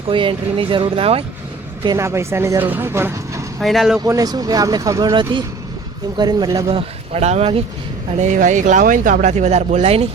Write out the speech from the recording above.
કોઈ એન્ટ્રીની જરૂર ના હોય કે ના પૈસાની જરૂર હોય, પણ અહીંના લોકોને શું કે અમને ખબર નથી એમ કરીને મતલબ પડાવવા માગે અને એ એકલા હોય ને તો આપણાથી વધારે બોલાય નહીં.